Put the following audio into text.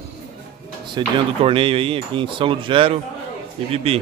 Sediando o torneio aí, aqui em São Ludgero e Bibi.